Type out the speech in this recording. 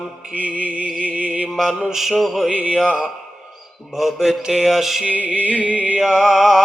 কি? মানুষ হইয়া ভবেতে আসিয়া।